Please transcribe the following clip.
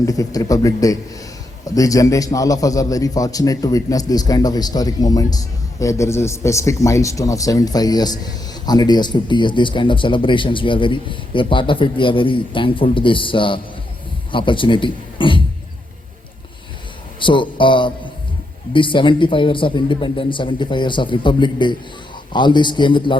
75th Republic Day. This generation, all of us are very fortunate to witness this kind of historic moments where there is a specific milestone of 75 years, 100 years, 50 years, these kind of celebrations. We are part of it. We are very thankful to this opportunity. So, this 75 years of independence, 75 years of Republic Day, all this came with lot.